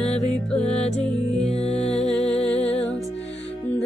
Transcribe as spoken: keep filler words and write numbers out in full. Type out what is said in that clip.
Everybody else.